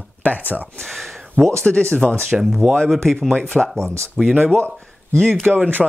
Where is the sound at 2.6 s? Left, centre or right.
Right.